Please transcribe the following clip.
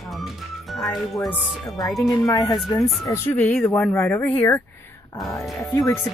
I was riding in my husband's SUV, the one right over here, a few weeks ago.